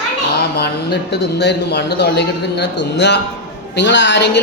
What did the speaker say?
ആ മണ്ണിട്ട് തിന്നായിരുന്നു. മണ്ണ് തൊള്ളിക്കിട്ടിട്ട് ഇങ്ങനെ തിന്നുക. നിങ്ങൾ ആരെങ്കിലും.